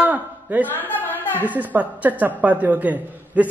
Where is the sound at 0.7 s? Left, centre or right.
Left.